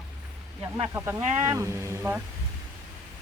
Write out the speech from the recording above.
อย่างมากเขาก็งามเห็นบ่